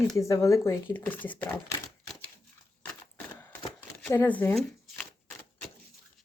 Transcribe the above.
Із-за великої кількості справ. Терези.